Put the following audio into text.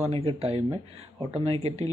होने के टाइम में ऑटोमेटिकली।